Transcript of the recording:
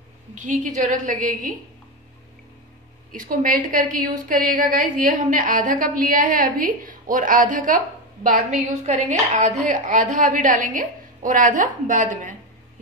घी की ज़रूरत लगेगी। इसको मेल्ट करके यूज़ करिएगा गाइज। ये हमने आधा कप लिया है अभी और आधा कप बाद में यूज़ करेंगे। आधा अभी डालेंगे और आधा बाद में।